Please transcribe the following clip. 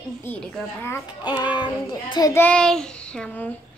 Beauty Girl back, and today I'm